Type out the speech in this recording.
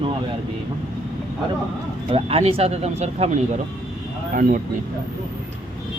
ન આવે આરબીઆઈમાં, બરાબર? હવે આની સાથે તમે સરખામણી કરો આ નોટની.